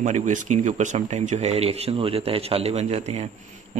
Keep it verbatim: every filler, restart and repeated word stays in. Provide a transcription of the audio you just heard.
हमारी स्किन के ऊपर समटाइम जो है रिएक्शन हो जाता है, छाले बन जाते हैं।